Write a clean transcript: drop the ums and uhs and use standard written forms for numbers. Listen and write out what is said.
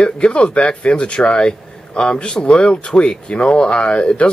Give those back fins a try. Just a little tweak, you know. It doesn't.